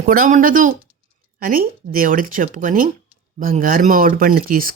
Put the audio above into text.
కూడా ఉండదు అని దేవుడికి చెప్పుకొని బంగారు మామిడి పండు తీసుకు.